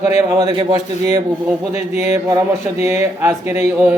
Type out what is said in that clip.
করে আমাদেরকে বসতে দিয়ে, উপদেশ দিয়ে, পরামর্শ দিয়ে আজকের এই।